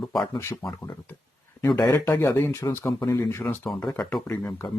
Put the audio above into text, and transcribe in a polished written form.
Partnership ಮಾಡ್ಕೊಂಡಿರುತ್ತೆ. ನೀವು direct ಆಗಿ ಅದೇ ಇನ್ಶೂರೆನ್ಸ್ ಕಂಪನಿಲಿ ಇನ್ಶೂರೆನ್ಸ್ ತಗೊಂಡ್ರೆ ಕಟ್ಟೋ ಪ್ರೀಮಿಯಂ ಕಮ್ಮಿ.